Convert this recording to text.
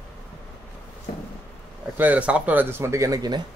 ஆக்சுவலாக இதில் சாஃப்ட்வேர் அட்ஜஸ்ட்மெண்ட்டுக்கு என்ன கீனு?